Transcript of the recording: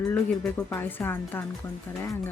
ತೆಳ್ಳಗಿರಬೇಕು ಪಾಯಸ ಅಂತ ಅಂದ್ಕೊತಾರೆ. ಹಂಗಾಗಿ.